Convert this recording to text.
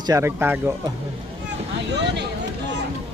Siya nagtago.